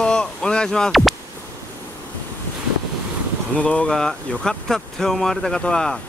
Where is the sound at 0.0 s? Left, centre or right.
Centre.